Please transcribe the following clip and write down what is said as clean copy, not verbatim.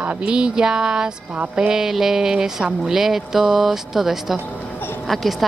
Tablillas, papeles, amuletos, todo esto. Aquí está.